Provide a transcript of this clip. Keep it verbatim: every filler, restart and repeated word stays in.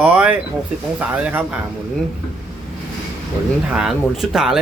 ร้อยหกสิบ องศาเลยนะครับ อ่าหมุน หมุนฐานหมุนชุดฐานเลย